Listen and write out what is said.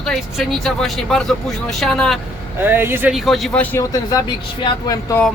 Tutaj jest pszenica właśnie bardzo późno siana. Jeżeli chodzi właśnie o ten zabieg światłem, to